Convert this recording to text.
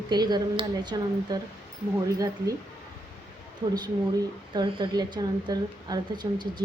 तेल गरम झाल्याच्या नंतर मोहरी घातली. थोडीशी मोहरी तडतडल्याच्या नंतर अर्धा चमचा.